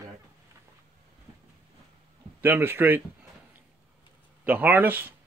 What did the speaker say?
Demonstrate the harness.